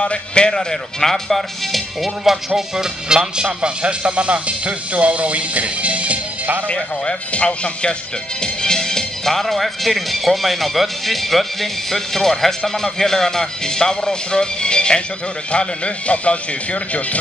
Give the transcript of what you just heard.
Berar eru knapar, úrvalshópur Landssambands hestamanna 20 ára og yngri. Þar á EHF ásamt gestum. Þar á eftir koma inn á völlinn fulltrúar hestamannafélaganna í stafrófsröð eins og þau eru talin upp á blaðsíðu 42.